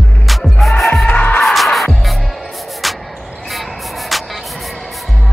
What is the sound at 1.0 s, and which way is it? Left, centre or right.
Music, left.